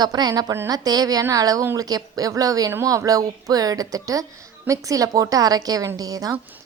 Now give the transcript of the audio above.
அப்புறம் என்ன பண்ணணும்னா, தேவையான அளவு உங்களுக்கு எவ்வளோ வேணுமோ அவ்வளோ உப்பு எடுத்துட்டு மிக்சியில் போட்டு அரைக்க வேண்டியதுதான்.